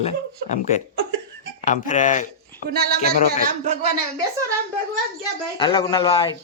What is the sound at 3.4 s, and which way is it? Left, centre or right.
Speech, right.